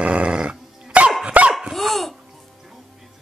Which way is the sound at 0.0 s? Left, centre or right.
Right.